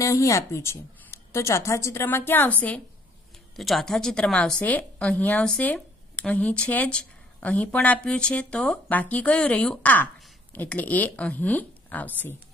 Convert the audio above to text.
અહીં આપ્યું છે, તો ચોથા ચિત્રમાં ક્યાં આવશે? તો ચોથા ચિત્રમાં આવશે અહીં આવશે, અહીં છે જ, અહીં પણ આપ્યું છે, તો બાકી કયું રહ્યું? આ, એટલે એ અહીં આવશે.